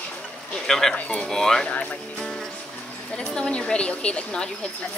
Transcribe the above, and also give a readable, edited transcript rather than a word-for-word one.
Come here, cool boy. Let us know when you're ready, okay? Like nod your head.